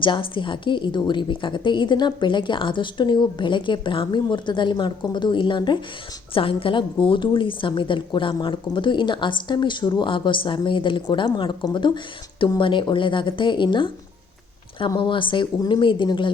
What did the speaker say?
ಜಾಸ್ತಿ ಹಾಕಿ ಇದು ಉರಿಬೇಕಾಗತ್ತೆ. ಇದನ್ನು ಬೆಳಗ್ಗೆ ಆದಷ್ಟು ನೀವು ಬೆಳಗ್ಗೆ ಬ್ರಾಹ್ಮಿ ಮುಹೂರ್ತದಲ್ಲಿ ಮಾಡ್ಕೊಬೋದು, ಇಲ್ಲಾಂದರೆ ಸಾಯಂಕಾಲ ಗೋಧೂಳಿ ಸಮಯದಲ್ಲಿ ಕೂಡ ಮಾಡ್ಕೊಬೋದು. ಇನ್ನು ಅಷ್ಟಮಿ ಶುರು ಆಗೋ ಸಮಯದಲ್ಲಿ ಕೂಡ ಮಾಡ್ಕೊಬೋದು, ತುಂಬಾ ಒಳ್ಳೆಯದಾಗುತ್ತೆ. ಇನ್ನು ಅಮಾವಾಸ್ಯೆ ಹುಣ್ಣಿಮೆ ದಿನಗಳಲ್ಲಿ.